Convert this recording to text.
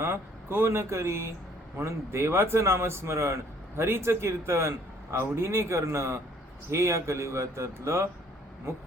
कोण करी. म्हणून देवाचं नामस्मरण, हरीचं कीर्तन आवडीने करणं हे या कलियुगातलं.